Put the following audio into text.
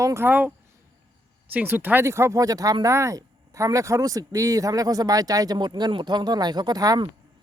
องเขา สิ่งสุดท้ายที่เขาพอจะทำได้ทำแล้วเขารู้สึกดีทำแล้วเขาสบายใจจะหมดเงินหมดทองเท่าไหร่เขาก็ทำ